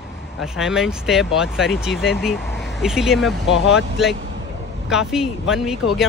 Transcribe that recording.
Assignments थे, बहुत सारी चीज़ें थी, इसीलिए मैं बहुत काफ़ी 1 वीक हो गया।